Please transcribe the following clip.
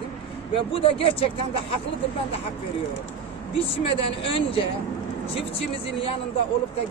Ve bu da gerçekten de haklıdır, ben de hak veriyorum. Biçmeden önce çiftçimizin yanında olup da